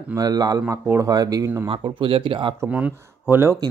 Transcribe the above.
লাল মাকড় হয়, বিভিন্ন মাকড় প্রজাতির আক্রমণ হলেও।